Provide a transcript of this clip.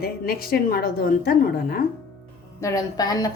Next ಏನು ಮಾಡೋದು ಅಂತ ನೋಡೋಣ. ನೋಡಿ, ಒಂದು ಪ್ಯಾನ್ನ.